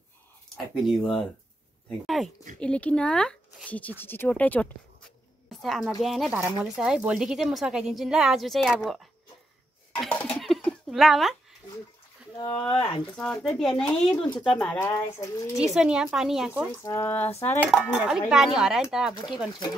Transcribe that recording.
Happy New Year. यसले किन? छिची छिची, चोटै चोट। आमा बिहानै भाँडा मोल्दैछ है। भोलिदेखि चाहिँ म सघाइदिन्छु नि ल। आज चाहिँ अब ल आमा। ल, हामी त सधैँ बिहानै धुन्छ त भाँडा यसरी। चिसो नि यहाँ पानी यहाँको। चिसै छ, साह्रै। अलिक बानी हरायो नि त, अब के गर्नु छोरी।